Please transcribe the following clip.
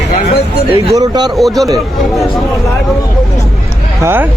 এই গরুটার ওজন, হ্যাঁ।